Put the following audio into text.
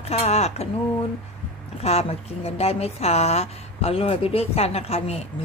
ค่ะขนุน นะคะมากินกันได้ไหมคะอร่อยไปด้วยกันนะคะนี่